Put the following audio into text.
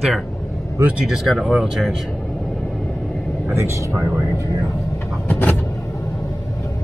There. Boosty just got an oil change. I think she's probably waiting for you.